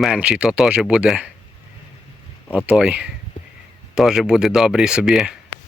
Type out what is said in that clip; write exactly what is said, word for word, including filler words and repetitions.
Менший, то теж буде отой. Теж буде добрий собі.